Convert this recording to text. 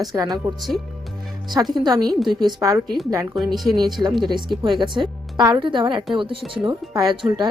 আজকে রান্না করছি। সাথে কিন্তু আমি 2 পিস পাউরুটি ব্লেন্ড করে মিশিয়ে নিয়েছিলাম, যেটা স্কিপ হয়ে গেছে। পাউরুটি দেওয়ার একটাই উদ্দেশ্য ছিল পায়ের ঝোলটা।